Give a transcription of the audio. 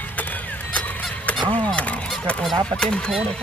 อ๋อเจ้าโอลาฟมาเต้นโชว์เลย